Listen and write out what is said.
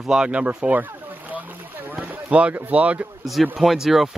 Vlog number 4. Vlog 0.04.